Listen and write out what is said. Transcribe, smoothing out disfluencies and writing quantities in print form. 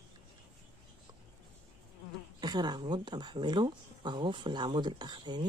آخر عمود بعمله اهو في العمود الاخراني.